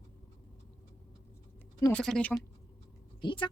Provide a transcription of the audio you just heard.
Носик сердечком. Кіця.